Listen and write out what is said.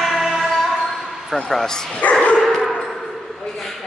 Front cross.